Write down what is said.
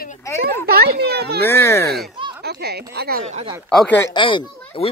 Don't bite me on my Man. Okay, I got it. I got it. Okay, hey, we.